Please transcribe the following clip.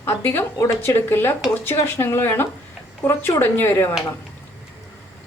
അധികം ഉടച്ചെടുക്കില്ല, കുറച്ച് കഷ്ണങ്ങൾ വേണം, കുറച്ച് ഉടഞ്ഞു വരിക വേണം.